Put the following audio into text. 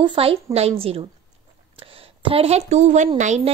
2590। Third है 2199।